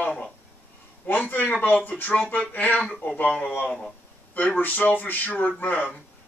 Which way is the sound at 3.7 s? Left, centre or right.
Centre.